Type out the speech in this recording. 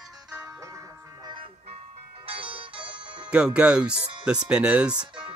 Go, go, the spinners.